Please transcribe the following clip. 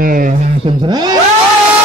Langsung serang.